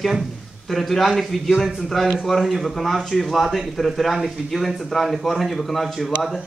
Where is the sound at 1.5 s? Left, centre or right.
Centre.